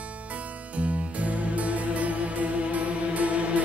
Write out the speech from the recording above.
(no speech)